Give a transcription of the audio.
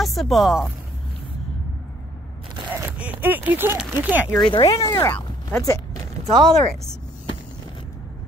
Possible. You can't. You're either in or you're out. That's it. That's all there is.